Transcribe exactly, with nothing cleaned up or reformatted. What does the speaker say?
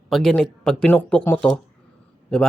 Pag yan, pag pinukpok mo to, 'di ba?